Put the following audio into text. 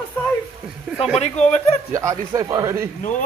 Saif. Somebody go with it. You had the safe already? No.